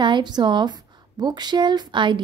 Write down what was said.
Types of bookshelf ideas.